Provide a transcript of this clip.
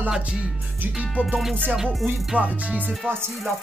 Maladie. Du hip-hop dans mon cerveau, oui, pardi. C'est facile à